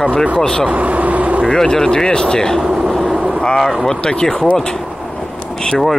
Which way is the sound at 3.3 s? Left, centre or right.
Centre.